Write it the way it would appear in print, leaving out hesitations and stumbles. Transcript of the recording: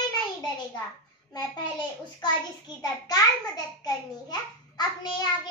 नहीं डरेगा। मैं पहले उसका जिसकी तत्काल मदद करनी है अपने आगे।